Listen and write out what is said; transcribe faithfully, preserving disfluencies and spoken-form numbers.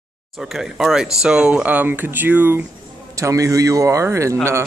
Okay. All right. So, um, could you tell me who you are and uh,